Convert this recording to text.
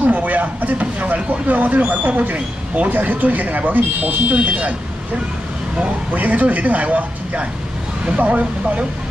无卖啊！啊，这平常共你挂，你我这拢共你挂保证的，无遮去做你摕转来无要紧，无钱做你摕转来，这无用的做你摕转来我，真正的，200块，200了。